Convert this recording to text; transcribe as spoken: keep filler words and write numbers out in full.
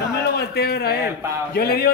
No me lo volteé a ver a él. Yo le digo.